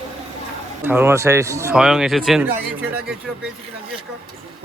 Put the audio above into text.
ঠাকুরমশাই স্বয়ং এসেছেন। গেছিল পেয়েছি কিনা জিজ্ঞেস কর।